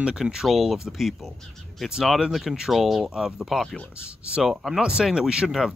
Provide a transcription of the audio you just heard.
The control of the people. It's not in the control of the populace. So I'm not saying that we shouldn't have